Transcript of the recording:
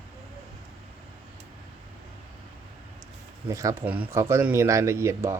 นะครับผมเขาก็จะมีรายละเอียดบอก